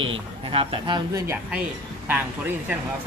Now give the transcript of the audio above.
เองนะครับ แต่ถ้าเพื่อนๆอยากให้ทาง Touring Edition ของเรา